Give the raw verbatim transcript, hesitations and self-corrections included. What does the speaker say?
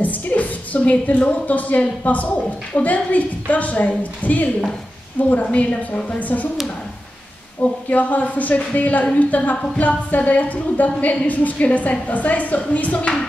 Skrift som heter Låt oss hjälpas åt, och den riktar sig till våra medlemsorganisationer. Och jag har försökt dela ut den här på platser där jag trodde att människor skulle sätta sig. Så ni som inte